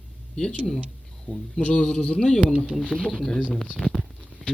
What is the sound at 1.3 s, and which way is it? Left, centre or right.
A man's voice, left.